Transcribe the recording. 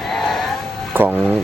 ของ